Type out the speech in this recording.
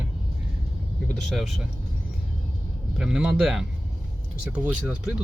І подешевше. Прям нема де. Тобто я по вулиці зараз прийду.